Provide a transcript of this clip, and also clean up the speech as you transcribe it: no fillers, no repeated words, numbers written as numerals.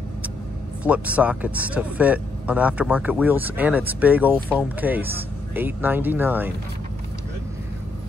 Flip sockets to fit on aftermarket wheels, and its big old foam case, $8.99.